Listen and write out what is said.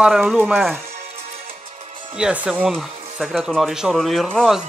Mare în lume. Este un secretul norișorului roz.